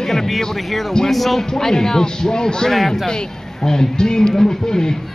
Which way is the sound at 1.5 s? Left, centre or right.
Centre.